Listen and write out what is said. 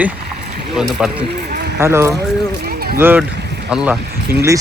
ഒന്ന് പഠിച്ചു. Hello, good. അല്ല, ഇംഗ്ലീഷ്.